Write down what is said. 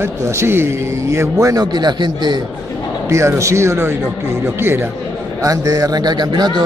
Esto es así, y es bueno que la gente pida a los ídolos y los quiera. Antes de arrancar el campeonato.